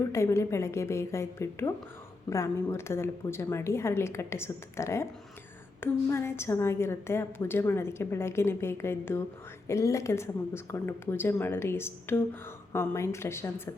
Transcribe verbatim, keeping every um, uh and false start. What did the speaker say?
ಟೈಮಲ್ಲಿ ಬೆಳಗ್ಗೆ ಬೇಗ ಎದ್ಬಿಟ್ಟು ಬ್ರಾಹ್ಮಿ ಮುಹೂರ್ತದಲ್ಲಿ ಪೂಜೆ ಮಾಡಿ ಅರಳಿಕಟ್ಟೆ ಸುತ್ತಾರೆ. ತುಂಬಾ ಚೆನ್ನಾಗಿರುತ್ತೆ ಆ ಪೂಜೆ ಮಾಡೋದಕ್ಕೆ. ಬೆಳಗ್ಗೆನೇ ಬೇಗ ಎದ್ದು ಎಲ್ಲ ಕೆಲಸ ಮುಗಿಸ್ಕೊಂಡು ಪೂಜೆ ಮಾಡಿದ್ರೆ ಎಷ್ಟು ಮೈಂಡ್ ಫ್ರೆಶ್ ಅನಿಸುತ್ತೆ.